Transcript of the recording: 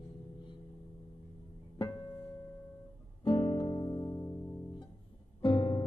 (no speech)